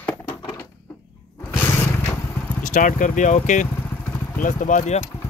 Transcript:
Start कर दिया, okay, clutch दबा दिया।